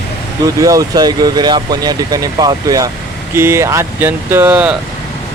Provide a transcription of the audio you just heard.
दूध व्यावसायिक वगैरे आपण या ठिकाणी पाहतोया की अत्यंत.